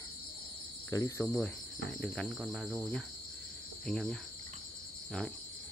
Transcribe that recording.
Clip số 10. Đấy, được gắn con ba rô nhá anh em nhá. Đấy.